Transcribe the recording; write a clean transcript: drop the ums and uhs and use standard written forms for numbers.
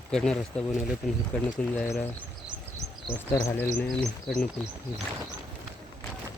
इकडनं रस्ता बनवला, पण इकडनं पण जायला रस्ता राहिलेला नाही आणि इकडनं पण.